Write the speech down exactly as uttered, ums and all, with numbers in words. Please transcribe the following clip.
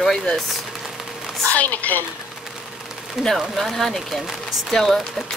Enjoy this. Heineken. No, not Heineken. Stella.